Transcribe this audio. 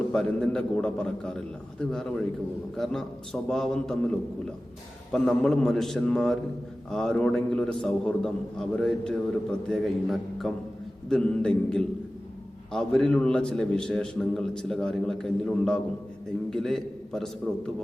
പരുന്തിന്റെ കൂടെ പറക്കാറില്ല, അത് വേറെ വഴിക്ക് പോകും. കാരണം സ്വഭാവം തമ്മിൽ ഒക്കൂല. അപ്പം നമ്മൾ മനുഷ്യന്മാർ ആരോടെങ്കിലും ഒരു സൗഹൃദം, അവരായിട്ട് ഒരു പ്രത്യേക ഇണക്കം ഇതുണ്ടെങ്കിൽ അവരിലുള്ള ചില വിശേഷണങ്ങൾ, ചില കാര്യങ്ങളൊക്കെ എന്നിലുണ്ടാകും. എങ്കിലേ പരസ്പരം.